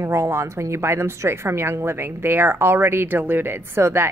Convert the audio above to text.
Roll-ons, when you buy them straight from Young Living, they are already diluted so that